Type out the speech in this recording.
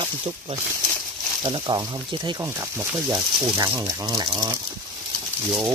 Một chút coi coi nó còn không, chứ thấy có một cặp một cái giờ. U nặng nặng nặng. Vô.